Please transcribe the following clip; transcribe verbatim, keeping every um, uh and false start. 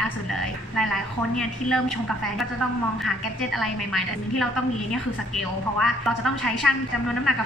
ล่าสุดเลย หลายๆ คนเนี่ยที่เริ่มชงกาแฟก็จะต้องมองหา gadget อะไรใหม่ๆ แต่สิ่งที่เราต้องมีเนี่ยคือสเกลเพราะว่าเราจะต้องใช้ชั่งจำนวนน้ำหนักกา